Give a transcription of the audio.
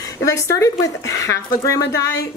If I started with half a gram of dye,